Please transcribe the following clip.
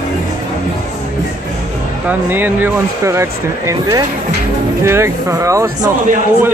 Dann nähern wir uns bereits dem Ende. Direkt voraus noch Polen.